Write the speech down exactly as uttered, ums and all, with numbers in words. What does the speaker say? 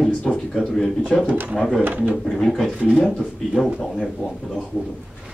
Листовки, которые я печатаю, помогают мне привлекать клиентов, и я выполняю план по доходам.